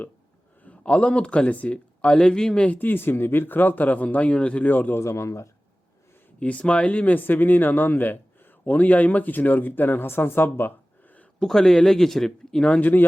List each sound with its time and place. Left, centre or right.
0.6 s speech: left
2.6 s speech: left
4.6 s speech: left
4.9 s speech: left
6.4 s speech: left
11.3 s speech: centre
12.7 s speech: left